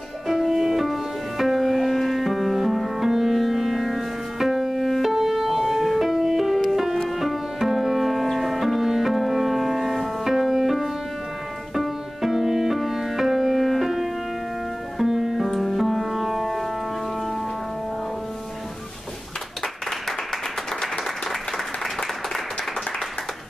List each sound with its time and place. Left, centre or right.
0.3 s music: centre